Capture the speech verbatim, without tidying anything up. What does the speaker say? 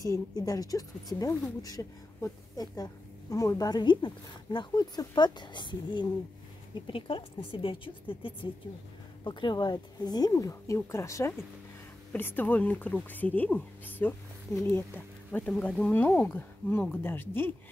Тень и даже чувствует себя лучше. Вот это мой барвинок находится под сиренью и прекрасно себя чувствует и цветет. Покрывает землю и украшает приствольный круг сирени все лето. В этом году много-много дождей.